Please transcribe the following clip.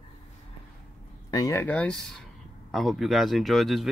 And yeah, guys, I hope you guys enjoyed this video.